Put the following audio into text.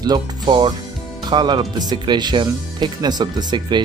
Looked for color of the secretion, thickness of the secretion.